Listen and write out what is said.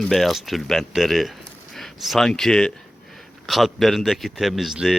Beyaz tülbentleri sanki kalplerindeki temizliği.